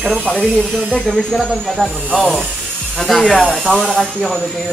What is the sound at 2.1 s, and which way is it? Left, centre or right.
Speech, centre.